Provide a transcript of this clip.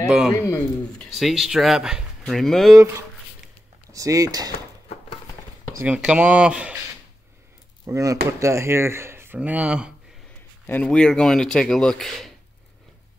Boom. Removed. Seat strap removed. Seat is going to come off. We're going to put that here for now. And we are going to take a look.